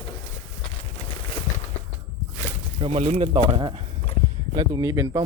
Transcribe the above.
เรามาลุ้นกันต่อนะฮะ และตรงนี้เป็นเป้า